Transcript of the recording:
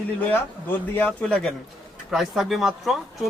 লইয়া দৌড় দিয়া চলে গেলেন। প্রাইস থাকবে মাত্র।